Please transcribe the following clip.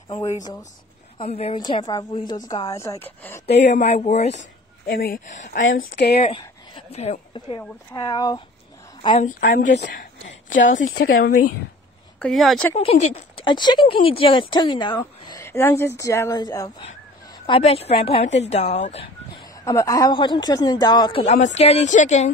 And weasels. I'm very terrified of weasels, guys. Like, they are my worst enemy. I am scared of hearing with how. I'm just jealousy taking over me. Cause you know, a chicken can get jealous too, you know. And I'm just jealous of my best friend playing with this dog. I have a hard time trusting the dog because I'm a scaredy chicken.